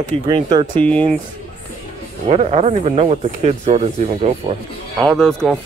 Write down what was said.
Green 13s. What? I don't even know what the kids' Jordans even go for. All those going.